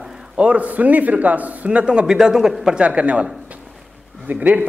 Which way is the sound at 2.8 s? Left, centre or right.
Right.